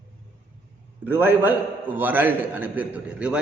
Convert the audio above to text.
Revival world అనే పేరుతోటి.